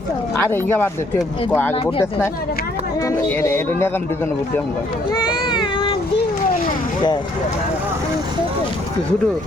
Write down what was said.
আরে ইগা বাদ দে, তুই আগে ভোট দেস না। এটা নিয়ে যাম, দুজনে ভোট দিলাম। না, আমার দিব না। তুই ছোট।